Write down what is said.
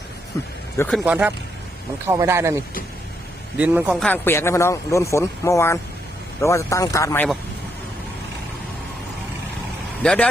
เดี๋ยวขึ้นก่อนครับ มันเข้าไม่ได้นะนี่ ดินมันค่อนข้างเปียกนะพี่น้องโดนฝนเมื่อวาน แต่ว่าจะตั้งการ์ดใหม่บ่ เดี๋ยวเดี๋ยว